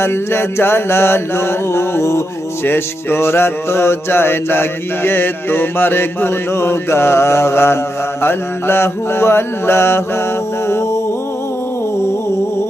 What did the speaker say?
জালালু, শেষ করা তো যায় না গিয়ে তোমার গুণগান। আল্লাহু আল্লাহু।